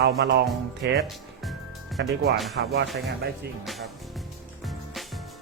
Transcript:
เรามาลอง test กันดีกว่านะครับ ว่าใช้งานได้จริงนะครับ